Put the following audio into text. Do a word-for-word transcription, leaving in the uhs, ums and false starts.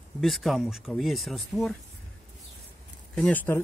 Без камушков есть раствор. Конечно,